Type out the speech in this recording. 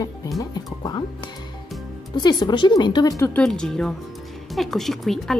Bene, ecco qua. Lo stesso procedimento per tutto il giro. Eccoci qui.